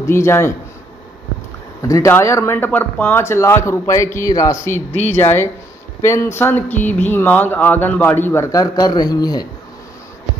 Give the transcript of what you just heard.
दी जाएं। रिटायरमेंट पर 5 लाख रुपए की राशि दी जाए। पेंशन की भी मांग आंगनबाड़ी वर्कर कर रही है।